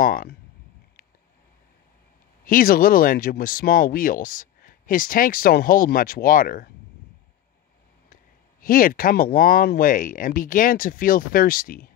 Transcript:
He's a little engine with small wheels. His tanks don't hold much water. He had come a long way and began to feel thirsty.